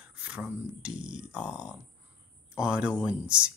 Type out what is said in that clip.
from the other ones.